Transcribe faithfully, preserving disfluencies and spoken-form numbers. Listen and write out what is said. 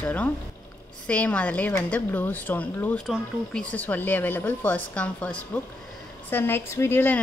வரும். Same அதிலே வந்து blue stone blue stone two pieces only available. First come, first book. So next வீடியோவில்.